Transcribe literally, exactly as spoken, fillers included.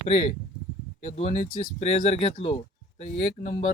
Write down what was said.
Spray या दोन्हीची spray जर घेतलो तर एक नंबर.